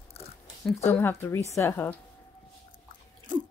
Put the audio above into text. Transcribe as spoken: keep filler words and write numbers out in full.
I'm still gonna have to reset her.